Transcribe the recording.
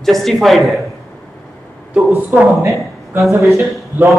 Justified है, तो उसको हमने कंजर्वेशन लॉ।